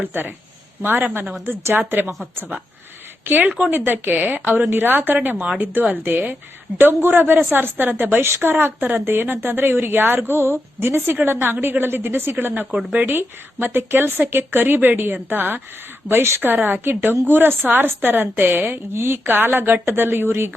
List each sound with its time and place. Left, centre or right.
0.0 s speech: right
3.2 s speech: right
16.0 s a woman's voice: right
16.6 s speech: right